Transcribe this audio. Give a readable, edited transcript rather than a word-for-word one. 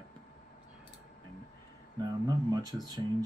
Now, not much has changed.